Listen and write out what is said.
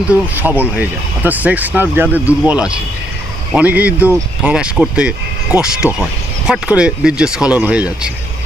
কিন্তু সবল হয়ে যায়। অর্থাৎ সেক্স নার্ভ যাদের দুর্বল আছে, অনেকেই কিন্তু সহবাস করতে কষ্ট হয়, ফট করে বীর্যস্খলন হয়ে যাচ্ছে।